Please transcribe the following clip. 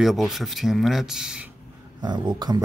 Be about 15 minutes. We'll come back.